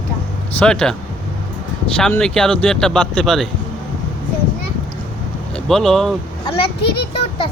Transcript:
ছয়টা। সামনে কি আরো দু একটা বাড়তে পারে? বলো। আমরা থ্রিতে।